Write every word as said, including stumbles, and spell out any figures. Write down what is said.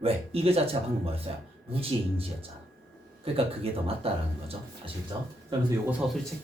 왜? 이글 자체가 방금 뭐였어요? 무지의 인지였잖아. 그러니까 그게 더 맞다라는 거죠. 아시겠죠? 그러면서 요거 서술.